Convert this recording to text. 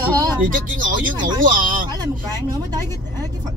Gì chứ chỉ ngồi dưới ngủ à. Phải lên một đoạn nữa mới tới cái.